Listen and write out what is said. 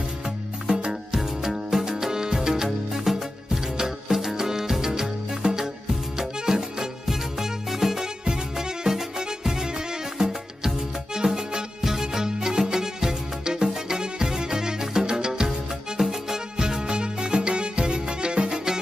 (no speech)